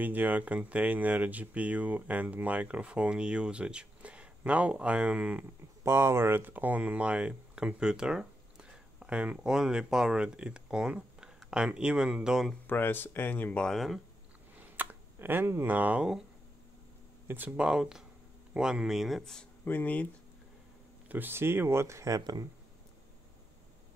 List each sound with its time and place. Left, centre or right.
0.0 s speech: right
5.9 s speech: right; by 12.4 s centre
12.6 s speech: left
13.7 s speech: centre
14.8 s a sound: right
15.6 s speech: right
17.3 s speech: right
17.6 s speech: centre
19.6 s speech: left
21.1 s speech: right